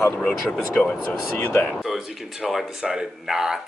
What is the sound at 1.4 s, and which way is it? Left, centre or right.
Speech, left.